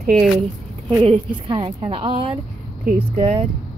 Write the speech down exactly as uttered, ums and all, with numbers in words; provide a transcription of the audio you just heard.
Tastes, tastes kind of kind of odd. Tastes good.